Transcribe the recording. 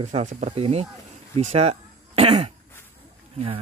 Seperti ini bisa. Nah,